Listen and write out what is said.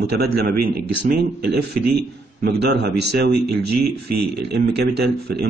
متبادلة ما بين الجسمين. ال F دي مقدارها بيساوي ال G في ال M capital في ال.